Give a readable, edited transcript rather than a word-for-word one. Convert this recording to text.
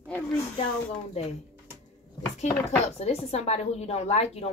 Every doggone day. This King of Cups. So this is somebody who you don't like. You don't